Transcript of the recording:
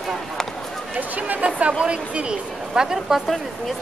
Чем этот собор интересен? Во-первых, построен из нескольких